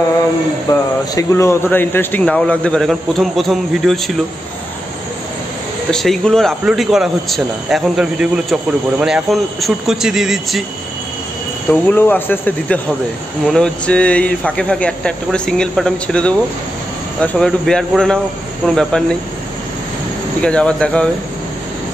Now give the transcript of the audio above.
বা সেগুলো অতটা ইন্টারেস্টিং নাও লাগতে পারে, কারণ প্রথম প্রথম ভিডিও ছিল, তো সেইগুলো আর আপলোডই করা হচ্ছে না এখনকার ভিডিওগুলো চক্করে পড়ে, মানে এখন শ্যুট করছি দিয়ে দিচ্ছি, তো ওগুলোও আস্তে আস্তে দিতে হবে। মনে হচ্ছে এই ফাঁকে ফাঁকে একটা একটা করে সিঙ্গেল পার্ট আমি ছেড়ে দেবো, আর সবাই একটু বেয়ার করে নাও, কোনো ব্যাপার নেই। ঠিক আছে, আবার দেখা হবে।